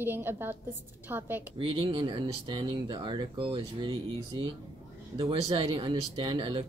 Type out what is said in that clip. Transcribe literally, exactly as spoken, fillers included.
Reading about this topic. Reading and understanding the article is really easy. The words that I didn't understand, I looked.